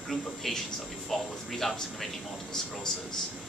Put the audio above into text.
Group of patients that we follow with relapsing remitting multiple sclerosis.